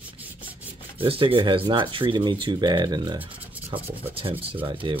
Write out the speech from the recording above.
This ticket has not treated me too bad in the couple of attempts that I did.